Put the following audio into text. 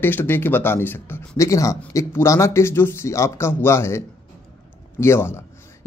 test दे के बता नहीं सकता, लेकिन हाँ एक पुराना टेस्ट जो आपका हुआ है ये वाला,